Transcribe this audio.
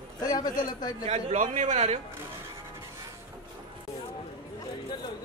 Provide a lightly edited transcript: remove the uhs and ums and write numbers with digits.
Sir यहाँ पे sir left side. क्या आज ब्लॉग नहीं बना रहे हो?